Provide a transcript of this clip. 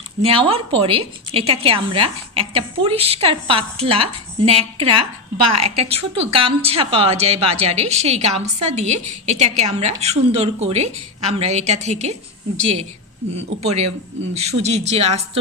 নেওয়ার পরে এটাকে আমরা একটা পরিষ্কার পাতলা ন্যাকড়া বা একটা ছোট গামছা পাওয়া যায় বাজারে, সেই গামছা দিয়ে এটাকে আমরা সুন্দর করে আমরা এটা থেকে যে উপরে সুজির যে আস্ত।